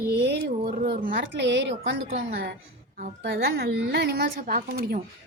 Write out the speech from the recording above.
ஏறி ஒரு ஒரு மரத்தில் ஏறி உக்காந்துக்கோங்க. அப்போ தான் நல்லா அனிமல்ஸை பார்க்க முடியும்.